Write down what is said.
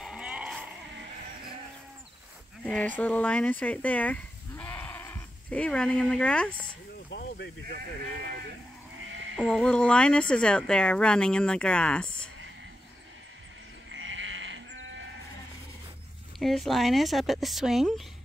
There's little Linus right there. See, running in the grass? Well, little Linus is out there running in the grass. Here's Linus up at the swing.